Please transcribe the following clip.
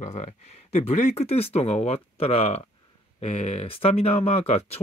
ださい。で、ブレイクテストが終わったら、スタミナマーカー。